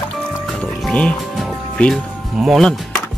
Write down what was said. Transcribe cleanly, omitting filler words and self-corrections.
Kalau ini mobil molen.